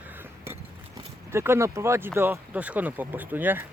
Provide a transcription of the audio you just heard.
Ten kanał prowadzi do schronu po prostu, nie?